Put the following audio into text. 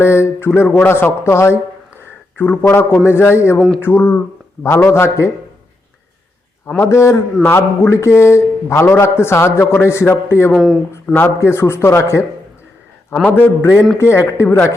চুলের গোড়া শক্ত হয়, চুল পড়া কমে যায় এবং চুল ভালো থাকে। আমাদের নার্ভগুলিকে ভালো রাখতে সাহায্য করে এই সিরাপটি এবং নার্ভকে সুস্থ রাখে, আমাদের ব্রেনকে অ্যাক্টিভ রাখে।